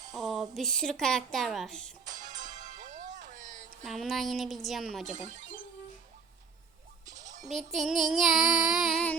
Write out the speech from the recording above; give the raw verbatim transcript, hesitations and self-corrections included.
Oo, bir sürü karakter var. Ben bundan yenebileceğim mi acaba? Bütün dünya.